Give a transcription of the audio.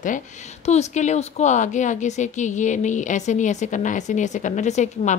है, तो उसके लिए उसको आगे आगे से कि ये नहीं, ऐसे नहीं ऐसे करना, ऐसे नहीं ऐसे करना। जैसे एक।